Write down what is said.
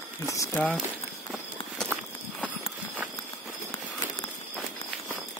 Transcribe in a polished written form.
It's dark.